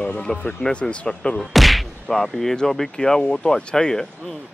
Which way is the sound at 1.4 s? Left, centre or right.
Centre.